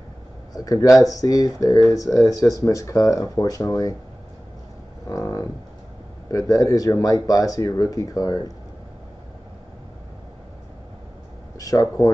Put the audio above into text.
Congrats, Steve. It's just miscut, unfortunately. But that is your Mike Bossy rookie card. Sharp corner.